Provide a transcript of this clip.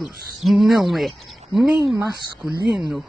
Não é nem masculino.